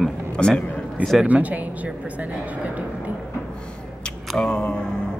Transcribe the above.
I said man. You said man? Change your percentage 50-50?